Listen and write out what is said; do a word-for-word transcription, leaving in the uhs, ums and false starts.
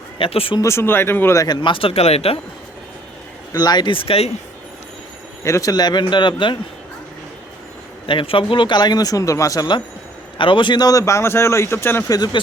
এত সুন্দর সুন্দর আইটেমগুলো দেখেন। মাস্টার্ড কালার, এটা লাইট স্কাই, এটা হচ্ছে ল্যাভেন্ডার আপনার। দেখেন, সবগুলো কালার কিন্তু সুন্দর মাশাল্লাহ। আর অবশ্যই কিন্তু আমাদের বাংলা শাড়ি হলো YouTube channel, Facebook page.